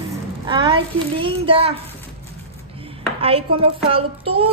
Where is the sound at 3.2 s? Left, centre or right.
Centre.